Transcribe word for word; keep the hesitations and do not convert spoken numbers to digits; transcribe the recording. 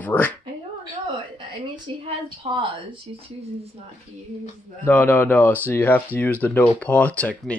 I don't know. I mean, she has paws. She chooses not to use them. No, no, no. So you have to use the no paw technique.